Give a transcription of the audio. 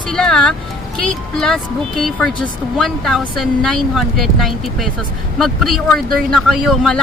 Sila, cake plus bouquet for just 1,990 pesos. Mag-pre-order na kayo.